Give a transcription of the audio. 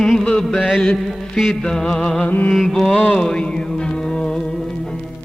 Bel fidan boylu.